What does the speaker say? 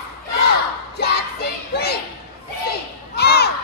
Go Jackson Creek! C-R.